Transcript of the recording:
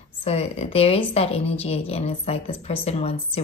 So there is that energy again. It's like this person wants to